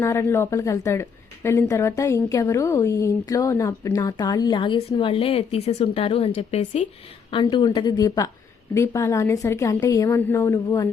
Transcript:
నారాయణ లోపలికి వెళ్తాడు. వెళ్ళిన తర్వాత ఇంకెవరు ఈ ఇంట్లో నా తాళి లాగేసిన వాళ్ళే తీసేసి ఉంటారు అని చెప్పేసి అంటూ ఉంటుంది దీప. దీప అలా అనేసరికి అంటే ఏమంటున్నావు నువ్వు?